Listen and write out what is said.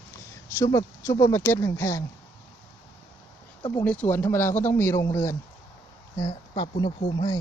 ซูเปอร์มาร์เก็ตแพงๆถ้าปลูกในสวนธรรมดาก็ต้องมีโรงเรือน นะปรับอุณหภูมิให้